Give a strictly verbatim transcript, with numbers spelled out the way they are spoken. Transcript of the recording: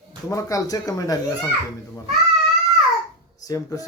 तुम्हाला कालच्या कमेंट आलेल्या सांगतोय मी तुम्हाला, सेम टू.